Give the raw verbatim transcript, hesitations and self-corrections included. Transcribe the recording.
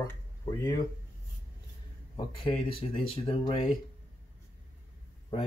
For you. Okay, this is the incident ray. Right.